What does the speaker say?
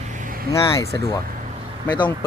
ง่ายสะดวก ไม่ต้อง